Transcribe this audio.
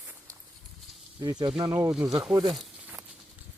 Дивіться, одна на одну заходить.